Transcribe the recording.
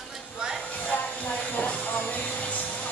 What?